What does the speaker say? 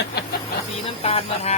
เอาสีน้ำตาลมาทา